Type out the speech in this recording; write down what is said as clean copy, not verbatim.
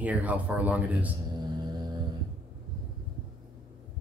Here how far along it is.